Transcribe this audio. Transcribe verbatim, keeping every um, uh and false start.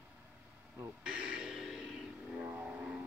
Oh.